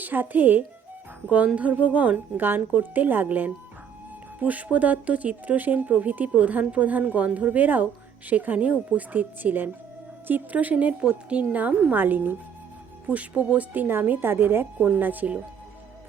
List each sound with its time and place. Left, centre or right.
0.0 s a woman's voice: right
1.5 s speech: right
13.8 s a woman's voice: right